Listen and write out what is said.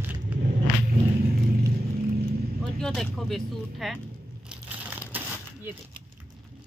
और यो देखो बे सूट है, ये देखो।